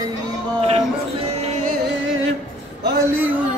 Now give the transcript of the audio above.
इमाम में अली।